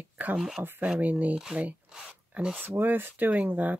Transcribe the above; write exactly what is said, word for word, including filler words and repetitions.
Come off very neatly. And it's worth doing that